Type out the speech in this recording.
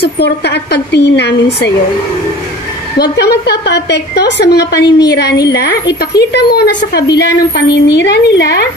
Suporta at pagtingin namin sa iyo. Huwag kang magpapaapekto sa mga paninira nila. Ipakita mo na sa kabila ng paninira nila,